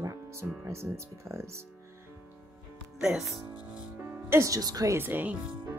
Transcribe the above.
Wrap some presents because this is just crazy.